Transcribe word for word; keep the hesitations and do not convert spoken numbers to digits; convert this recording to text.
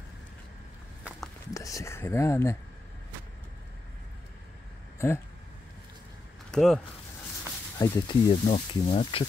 Da se hrane. E? To. Ajde ti jednoki mačak.